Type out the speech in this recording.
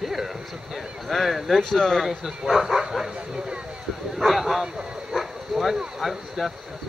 Here, I'm surprised. Hey, let's Says work. Yeah, so I was deaf since.